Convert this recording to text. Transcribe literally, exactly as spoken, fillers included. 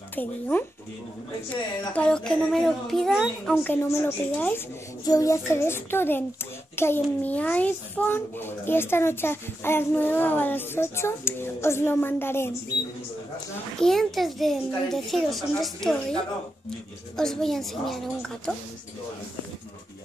pedido. Para los que no me lo pidan, aunque no me lo pidáis, yo voy a hacer esto de que hay en mi iPhone y esta noche a las nueve o a las ocho os lo mandaré. Y antes de deciros dónde estoy, os voy a enseñar a un gato.